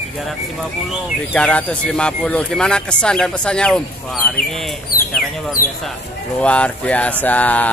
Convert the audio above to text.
350. 350. Gimana kesan dan pesannya, Om? Wah, hari ini acaranya luar biasa. Luar biasa.